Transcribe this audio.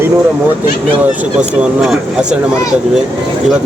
538ನೇ ವಾರ್ಷಿಕೋತ್ಸವವನ್ನು ಆಚರಣೆ ಮಾಡ್ತಾ ಇದ್ದೀವಿ. ಇವತ್ತು.